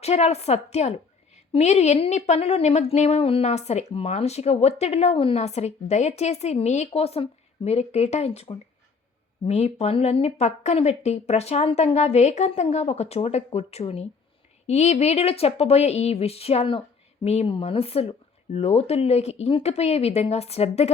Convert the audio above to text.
అక్షరాల సత్యాలు. మీరు ఎన్ని పనులు నిమగ్నమై ఉన్నా సరే, మానసిక ఒత్తిడిలో ఉన్నా సరే, దయచేసి మీకోసం మీరు కేటాయించుకోండి. మీ పనులన్నీ పక్కన పెట్టి ప్రశాంతంగా ఏకాంతంగా ఒక చోట కూర్చొని ఈ వీడియోలో చెప్పబోయే ఈ విషయాలను మీ మనసులు లోతుల్లోకి ఇంకిపోయే విధంగా శ్రద్ధగా.